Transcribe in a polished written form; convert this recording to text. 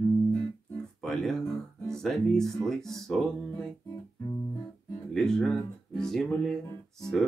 В полях завислой сонной лежат в земле.